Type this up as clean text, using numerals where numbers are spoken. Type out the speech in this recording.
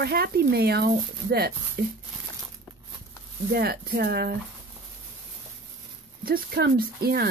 Happy Mail that just comes in.